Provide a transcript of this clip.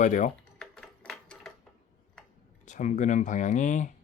돼요. 잠그는 방향이.